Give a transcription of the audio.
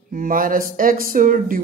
minus x.